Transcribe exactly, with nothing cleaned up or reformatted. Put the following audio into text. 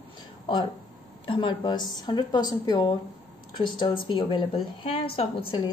और हमारे पास hundred percent pure crystals भी अवेलेबल हैं, सो आप मुझसे ले।